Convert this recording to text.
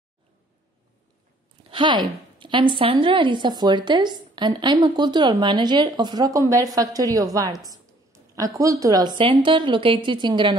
Hi, I'm Sandra Ariza Fuertes, and I'm a cultural manager of Roca Umbert Factory of Arts, a cultural center located in Granollers.